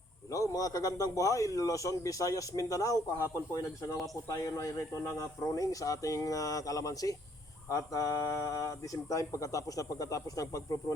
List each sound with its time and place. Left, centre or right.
0.3 s a man's voice: left